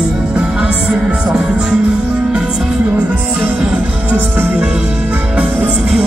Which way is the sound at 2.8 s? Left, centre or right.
Right.